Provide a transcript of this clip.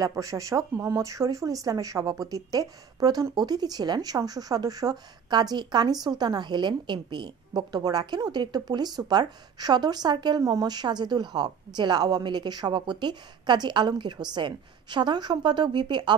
প্রশাসক মোহাম্মদ শরীফুল ইসলামের সভাপতিত্বে প্রধান অতিথি ছিলেন সংসদ সদস্য কাজী কানিজ সুলতানা হেলেন এমপি। বক্তব্য রাখেন অতিরিক্ত পুলিশ সুপার সদর সার্কেল মোহাম্মদ সাজেদুল হক, জেলা আওয়ামী লীগের সভাপতি কাজী আলমগীর হোসেন, সাধারণ সম্পাদক ভিপি।